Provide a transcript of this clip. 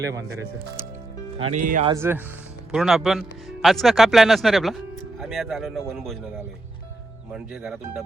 बांधाऱ्याचं. आणि आज पूर्ण आपण आज का काय प्लॅन असणार आहे आपला? आम्ही आज आलो ना वनभोजनाला आलोय, म्हणजे घरातून.